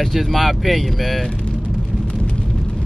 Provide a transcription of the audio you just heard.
That's just my opinion, man.